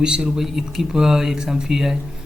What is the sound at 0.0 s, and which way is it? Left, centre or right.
A man's voice, centre.